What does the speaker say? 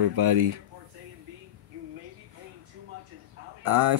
Everybody. I